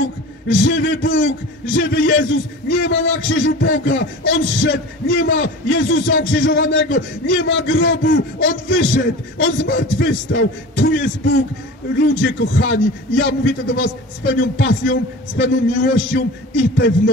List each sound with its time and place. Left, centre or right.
0.5 s a man's voice: left
12.2 s a man's voice: left